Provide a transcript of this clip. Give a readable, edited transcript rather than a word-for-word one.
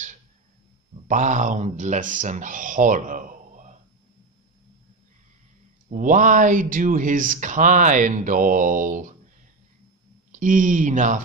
boundless and hollow? Why do his kind all e'en.